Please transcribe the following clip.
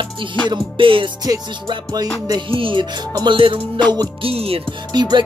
To hit them best, Texas rapper in the hand. I'ma let them know again. Be